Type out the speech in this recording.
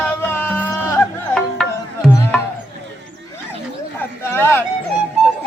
அத்தா.